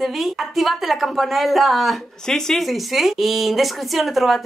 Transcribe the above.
Attivate la campanella. Sì. Sì. In descrizione trovate